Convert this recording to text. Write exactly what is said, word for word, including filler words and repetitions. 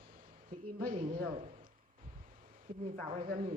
สิอิ่มพอดีพี่น้อง คลิปนี้ฝากไว้แค่นี้